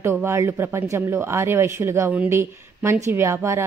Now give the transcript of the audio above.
వాళ్ళు ప్రపంచంలో ఆర్యవైశ్యులుగా ఉండి మంచి వ్యాపారాలు.